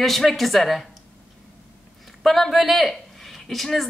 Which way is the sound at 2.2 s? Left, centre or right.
Centre.